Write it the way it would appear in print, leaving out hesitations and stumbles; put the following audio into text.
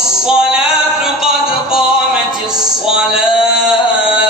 الصلاة قد قامت الصلاة.